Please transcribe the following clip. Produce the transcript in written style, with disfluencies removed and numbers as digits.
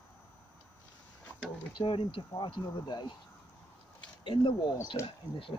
We'll return him to fight another day in the water in this little.